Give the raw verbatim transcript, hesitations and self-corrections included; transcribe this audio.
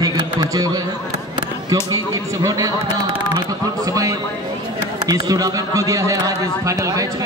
पहुंचे हुए हैं, क्योंकि इन सबों ने अपना महत्वपूर्ण समय इस टूर्नामेंट को दिया है आज इस फाइनल मैच में।